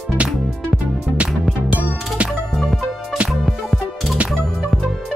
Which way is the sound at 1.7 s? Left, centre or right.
Right.